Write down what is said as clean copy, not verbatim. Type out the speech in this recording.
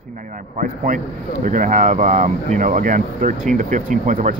$99 price point. They're going to have, you know, again, 13 to 15 points of RTD.